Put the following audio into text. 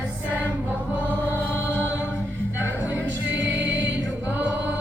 Несем вогонь, даруючи любов.